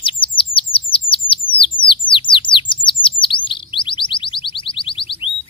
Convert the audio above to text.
(no speech)